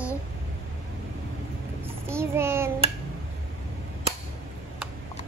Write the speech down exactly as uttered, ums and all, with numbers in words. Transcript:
Season.